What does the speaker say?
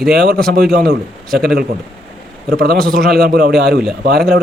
ഇത് ഏവർക്കും സംഭവിക്കാവുന്നേ ഉള്ളൂ സെക്കൻഡുകൾ കൊണ്ട്. ഒരു പ്രഥമ ശുശ്രൂഷ നൽകാൻ പോലും അവിടെ ആരുമില്ല. അപ്പോൾ ആരെങ്കിലും അവിടെ.